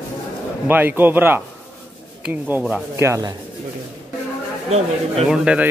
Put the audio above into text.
भाई cobra, king cobra, क्या हाल है? गुंडे।